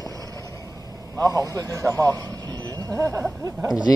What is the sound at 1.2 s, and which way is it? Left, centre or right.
Speech, right.